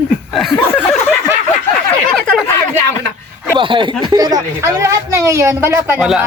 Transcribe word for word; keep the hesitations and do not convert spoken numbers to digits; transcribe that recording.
Bye. Pero ang lahat na ngayon, wala pa Wala.